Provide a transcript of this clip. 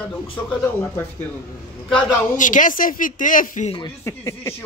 Cada um com seu cada um. Mas com FT não. Cada um. Esquece FT, filho. Por isso que existe.